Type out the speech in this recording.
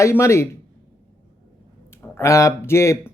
প্রাইমারির যে